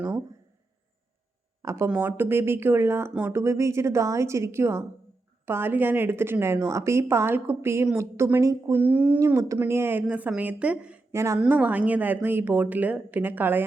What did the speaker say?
അപ്പോൾ മോട്ടു ബേബിക്കുള്ള, മോട്ടു ബേബി ഇച്ചിരി ദാഹിച്ചിരിക്കുവാ. പാല് ഞാൻ എടുത്തിട്ടുണ്ടായിരുന്നു. അപ്പോൾ ഈ പാൽക്കുപ്പി മുത്തുമണി, കുഞ്ഞു മുത്തുമണിയായിരുന്ന സമയത്ത് ഞാൻ അന്ന് വാങ്ങിയതായിരുന്നു ഈ ബോട്ടിൽ. പിന്നെ കളയാൻ.